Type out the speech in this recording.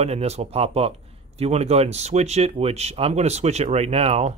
And this will pop up. If you want to go ahead and switch it, which I'm going to switch it right now.